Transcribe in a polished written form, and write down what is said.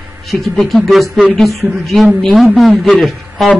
Şekildeki gösterge sürücüye neyi bildirir? A.